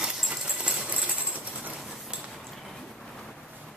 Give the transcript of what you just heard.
Okay.